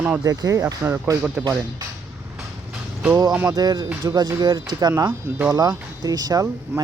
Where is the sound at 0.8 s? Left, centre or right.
Right.